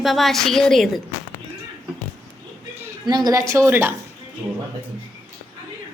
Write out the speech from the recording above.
ഇപ്പം വാശി കയറിയത്. നമുക്കിതാ ചോറിടാം.